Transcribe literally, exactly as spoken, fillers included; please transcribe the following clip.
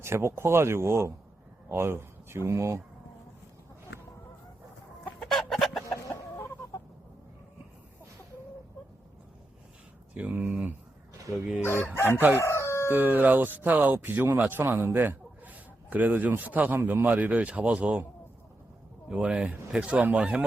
제법 커가지고, 아유, 지금 뭐 지금 여기 암탉들하고 수탉하고 비중을 맞춰놨는데, 그래도 좀 수탉 한 몇 마리를 잡아서 이번에 백수 한번 해.